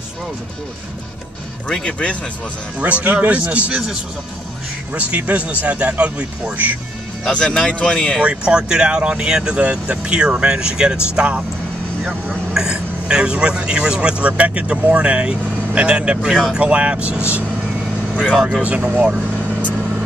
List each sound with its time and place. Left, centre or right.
1.7 s speech: centre
2.8 s speech: right
4.9 s speech: right
7.2 s speech: centre
8.2 s speech: right
12.5 s speech: centre
18.6 s speech: right